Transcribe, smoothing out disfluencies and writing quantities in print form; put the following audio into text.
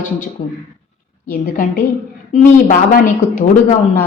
ఆలోచించుకు. ఎందుకంటే నీ బాబా నీకు తోడుగా ఉన్నారు.